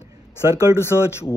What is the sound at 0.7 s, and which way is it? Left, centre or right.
Speech, left.